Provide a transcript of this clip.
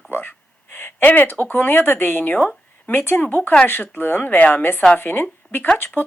Var. Evet, o konuya da değiniyor. Metin bu karşıtlığın veya mesafenin birkaç